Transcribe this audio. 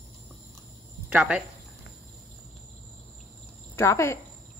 Drop it. Drop it.